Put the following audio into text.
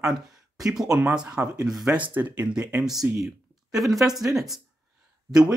And people en masse have invested in the MCU. They've invested in it. The way